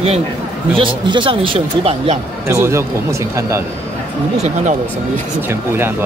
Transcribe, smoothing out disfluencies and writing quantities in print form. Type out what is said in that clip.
因为你就像你选主板一样，对，我说我目前看到的，你目前看到的什么意思？全部一样。